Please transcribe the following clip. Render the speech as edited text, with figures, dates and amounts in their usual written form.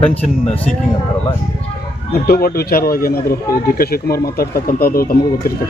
Attention seeking ಅಂತಾರಲ್ಲ, ಹಂಗೆ ಅಷ್ಟೇ. ನಟ್ಟು ಬೋಲ್ಟ್ ವಿಚಾರವಾಗಿ ಏನಾದರೂ ಡಿ.ಕೆ. ಶಿವಕುಮಾರ್ ಮಾತಾಡ್ತಕ್ಕಂಥದ್ದು ತಮಗೂ ಗೊತ್ತಿರ್ತಕ್ಕಂಥ.